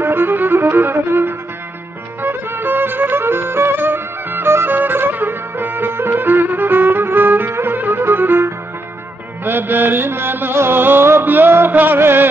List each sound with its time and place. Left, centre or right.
0.0 s violin: right
2.2 s music: right